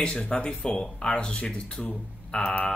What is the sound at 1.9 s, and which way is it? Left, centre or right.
Speech, left.